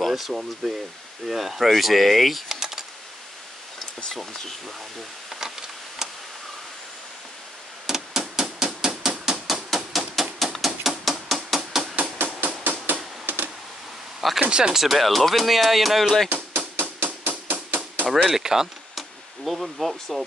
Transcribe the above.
This one's being, yeah. Rosie. This one's just random. I can sense a bit of love in the air, you know, Lee. I really can. Love and Vauxhall.